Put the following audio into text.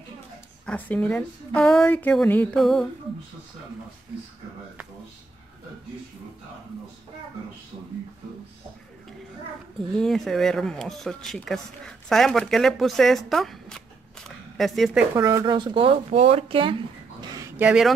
Así, miren. Ay, qué bonito. Vamos a ser más discretos, disfrutarnos, pero solitos. Y se ve hermoso, chicas. ¿Saben por qué le puse esto? Así este color rose gold, porque ya vieron.